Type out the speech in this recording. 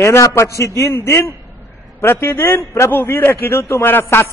એના પછી દિન દિન પ્રતિદિન પ્રભુ વીરે કીધું, તું મારા.